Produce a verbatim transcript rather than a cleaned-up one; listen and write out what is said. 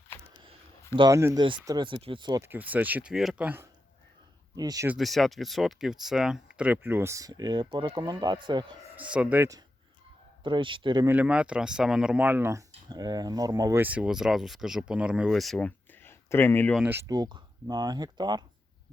Далі десь тридцять відсотків це четвірка і шістдесят відсотків це три плюс. І по рекомендаціях садить три-чотири міліметри, саме нормально. Е, Норма висіву, зразу скажу по нормі висіву, три мільйони штук на гектар.